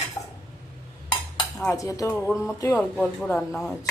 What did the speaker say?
আজকে তো ওর মতোই অল্প অল্প রান্না হয়েছে।